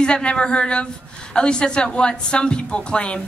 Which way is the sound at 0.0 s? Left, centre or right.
Left.